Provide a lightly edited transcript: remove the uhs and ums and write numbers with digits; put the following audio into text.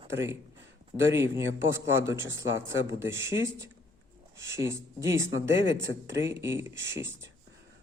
3. Дорівнює по складу числа це буде 6, 6. Дійсно, 9 – це 3 і 6.